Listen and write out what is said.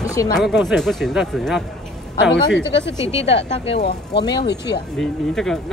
不行吗？航空公司也不行，这只能要带回去。这个是弟弟的，他给我，我没有回去啊。你这个。